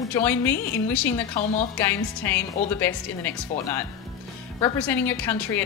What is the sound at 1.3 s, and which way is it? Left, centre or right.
Speech, left.